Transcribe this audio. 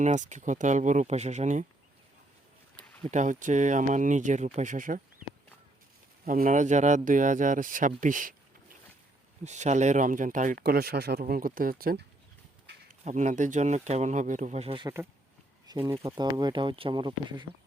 আজকে কথা বলবো রূপা শশা নিয়ে। এটা হচ্ছে আমার নিজের রূপা শশা। আপনারা যারা 2026 সালে রমজান টার্গেট করে শশা রোপণ করতে যাচ্ছেন, আপনাদের জন্য কেমন হবে রূপা শশাটা সে নিয়ে কথা বলবো। এটা হচ্ছে আমার রূপা শশা।